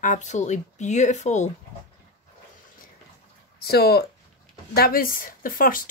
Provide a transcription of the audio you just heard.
Absolutely beautiful. So that was the first